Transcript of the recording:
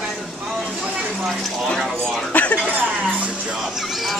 All got a water. Good job.